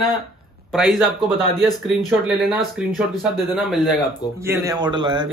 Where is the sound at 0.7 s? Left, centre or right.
Centre.